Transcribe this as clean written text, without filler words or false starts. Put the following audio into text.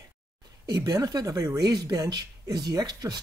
A benefit of a raised bench is the extra